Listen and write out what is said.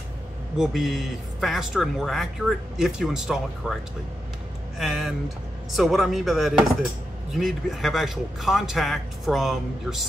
Will be faster and more accurate if you install it correctly. And so what I mean by that is that you need to have actual contact from your